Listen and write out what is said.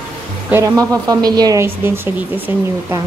Pero mapafamiliarize din siya dito sa new tank.